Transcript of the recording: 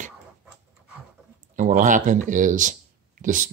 And what will happen is this